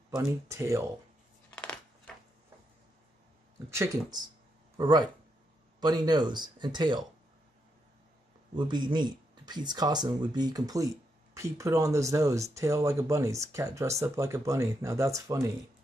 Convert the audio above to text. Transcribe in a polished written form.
Bunny tail. The chickens were right. Bunny nose and tail would be neat. Pete's costume would be complete. Pete put on his nose, tail like a bunny's, cat dressed up like a bunny. Now that's funny.